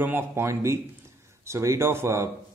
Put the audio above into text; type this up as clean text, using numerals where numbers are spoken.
Of point B. So weight of